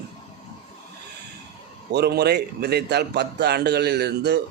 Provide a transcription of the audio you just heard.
ஒரு முறை விதைத்தால் 10 ஆண்டுகளிலிருந்து.